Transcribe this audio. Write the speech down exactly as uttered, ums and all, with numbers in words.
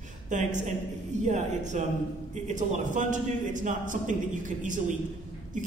Thanks. And yeah, it's um, it's a lot of fun to do. It's not something that you can easily, you